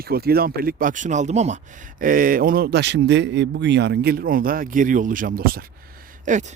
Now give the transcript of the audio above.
Volt 7 amperlik bir aksiyon aldım ama onu da şimdi bugün yarın gelir, onu da geri yollayacağım dostlar. Evet.